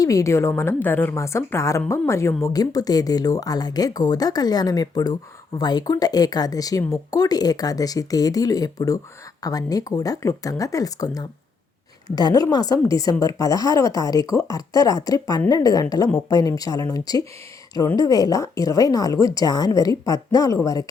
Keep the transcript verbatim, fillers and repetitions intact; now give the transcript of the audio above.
ఈ వీడియోలో మనం ధనుర్మాసం ప్రారంభం మరియు ముగింపు తేదీలు, అలాగే గోదా కళ్యాణం ఎప్పుడు, వైకుంఠ ఏకాదశి, ముక్కోటి ఏకాదశి తేదీలు ఎప్పుడు, అవన్నీ కూడా క్లుప్తంగా తెలుసుకుందాం. ధనుర్మాసం డిసెంబర్ పదహారవ తారీఖు అర్ధరాత్రి పన్నెండు గంటల ముప్పై నిమిషాల నుంచి రెండు వేల ఇరవై నాలుగు జనవరి పద్నాలుగు వరకు.